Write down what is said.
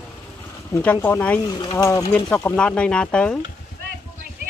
អញ្ចឹងបងឯងមានស្រុកកំណើតនៅណាទៅ?